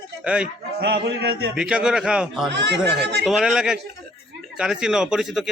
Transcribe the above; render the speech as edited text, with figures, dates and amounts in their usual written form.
এই ভিক্ষা করে খাও। তোমার এলাকায় কারে চিনো, পরিচিত কে?